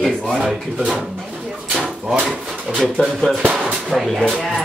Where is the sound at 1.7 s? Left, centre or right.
Centre.